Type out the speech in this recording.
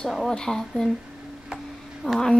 So what happened? I'm